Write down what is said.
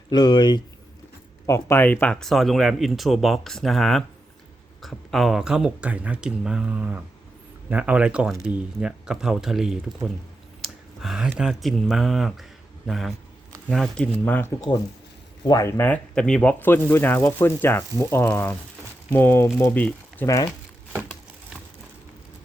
เลย ออกไปปากซอยโรงแรม Intro Box นะฮะ ครับข้าวหมกไก่น่ากินมาก นะเอาอะไรก่อนดีเนี่ยกะเพราทะเลทุกคน น่ากินมากนะ น่ากินมากทุกคน ไหวไหมแต่มีวอฟเฟิลด้วยนะวอฟเฟิลจาก โมบิใช่ไหม